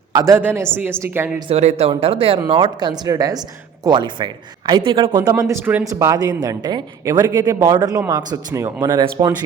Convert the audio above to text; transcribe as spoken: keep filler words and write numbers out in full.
Other than S C S T candidates ఎవరైతే ఉంటారో, they are not considered as qualified. అయితే ఇక్కడ కొంతమంది స్టూడెంట్స్ బాధ ఏంటంటే, ఎవరికైతే బార్డర్లో మార్క్స్ వచ్చినాయో మన రెస్పాన్స్.